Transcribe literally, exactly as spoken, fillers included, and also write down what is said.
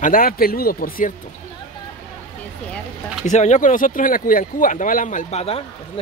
Andaba peludo, por cierto. Sí, es cierto. Y se bañó con nosotros en la Cuyancúa. Andaba la malvada.